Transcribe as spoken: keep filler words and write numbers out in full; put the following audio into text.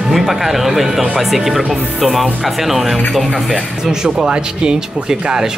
Ruim pra caramba, então passei aqui pra tomar um café não, né? Não tomo café. Um chocolate quente, porque, cara,